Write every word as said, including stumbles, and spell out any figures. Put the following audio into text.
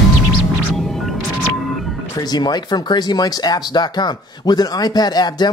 Crazy Mike from Crazy Mike's Apps dot com with an iPad app demo.